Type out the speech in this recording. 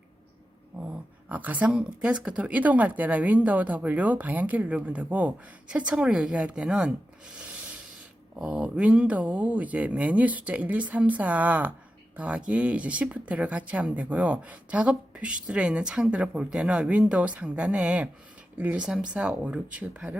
가상 데스크톱 이동할 때는 윈도우 W 방향키를 누르면 되고, 새 창으로 열기 할 때는 윈도우 이제 메뉴 숫자 1, 2, 3, 4 더하기 이제 시프트를 같이 하면 되고요. 작업 표시들에 있는 창들을 볼 때는 윈도우 상단에 1, 2, 3, 4, 5, 6, 7, 8을